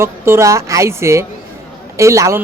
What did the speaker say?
ভক্তরা আইছে এই লালন।